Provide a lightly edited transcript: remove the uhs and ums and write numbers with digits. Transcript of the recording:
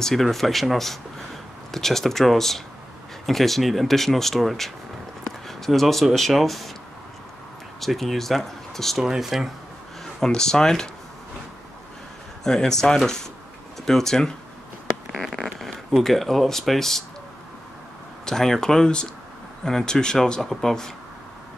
See the reflection of the chest of drawers in case you need additional storage. So there's also a shelf, so you can use that to store anything on the side. And inside of the built-in, we'll get a lot of space to hang your clothes, and then two shelves up above.